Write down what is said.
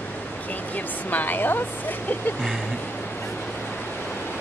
Can you give smiles?